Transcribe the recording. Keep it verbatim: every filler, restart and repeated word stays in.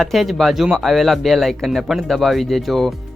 સાથે જ બાજુમાં આવેલા બેલ આઇકનને પણ દબાવી દેજો.